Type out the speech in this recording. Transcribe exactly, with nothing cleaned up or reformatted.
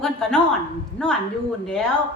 เพิ่นก็นอน นอนอยู่นั่นแหล้ว